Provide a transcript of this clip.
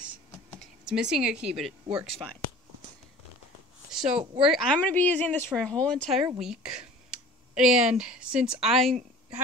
It's missing a key, but it works fine. So I'm going to be using this for a whole entire week. And since I